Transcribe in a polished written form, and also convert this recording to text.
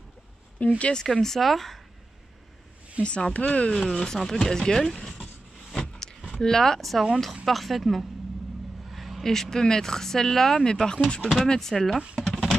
Une caisse comme ça, mais c'est un peu casse-gueule. Là, ça rentre parfaitement. Et je peux mettre celle-là, mais par contre, je peux pas mettre celle-là.